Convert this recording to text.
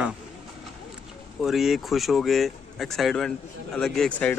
और ये खुश हो गए, एक्साइटमेंट अलग ही एक्साइट।